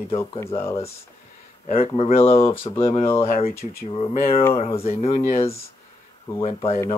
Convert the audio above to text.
Dope Gonzalez, Erick Morillo of Subliminal, Harry Chuchi Romero, and Jose Nunez, who went by a